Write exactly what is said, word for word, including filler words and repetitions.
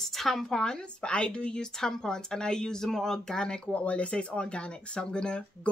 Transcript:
Tampons, but I do use tampons and I use the more organic, what well they say it's organic, so I'm gonna go.